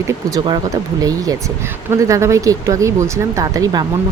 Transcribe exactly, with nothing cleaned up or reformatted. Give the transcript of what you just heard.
পুজো করার কথা ভুলেই গেছে। তোমাদের দাদাভাইকে একটু আগেই বলছিলাম তাড়াতাড়ি ব্রাহ্মণ।